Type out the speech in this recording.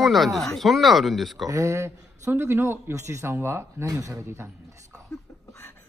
うなんですか。そんなんあるんですか。その時の吉井さんは何をされていたんですか？